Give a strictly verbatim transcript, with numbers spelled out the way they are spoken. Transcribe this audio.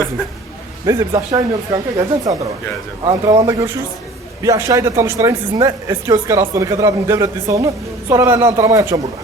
Neyse, biz aşağı iniyoruz kanka. Geleceksin sen antrenman. Geleceğim. Antrenmanda görüşürüz. Bir aşağıyı da tanıştırayım sizinle. Eski Özkar Aslanı Kadir abinin devrettiği salonu. Sonra ben de antrenman yapacağım burada.